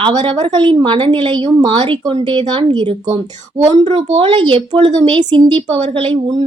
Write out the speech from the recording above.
அவரவர்களின் மனநிலையும் மாறிக்கொண்டேதான் இருக்கும். ஒன்று போல எப்பொழுதுமே சிந்திப்பவர்களை உன்